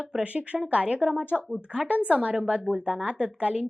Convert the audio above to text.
प्रशिक्षण कार्यक्रमाच्या उद्घाटन समारंभात बोलताना तत्कालीन